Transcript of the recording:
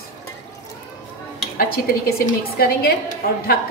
अच्छी तरीके से मिक्स करेंगे और ढक।